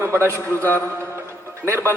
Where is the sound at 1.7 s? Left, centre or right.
Right.